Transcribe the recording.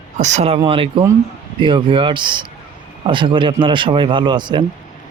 আসসালামু আলাইকুম প্রিয় ভিউয়ার্স, আশা করি আপনারা সবাই ভালো আছেন।